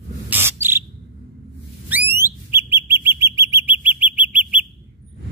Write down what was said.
(no speech)